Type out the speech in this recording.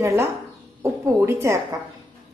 ഉപ്പ് കൂടി ചേർക്കാം.